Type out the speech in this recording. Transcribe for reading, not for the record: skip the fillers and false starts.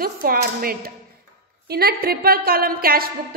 Format. ಇನ್ನು triple column cash book.